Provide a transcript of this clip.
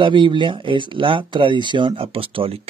La Biblia es la tradición apostólica.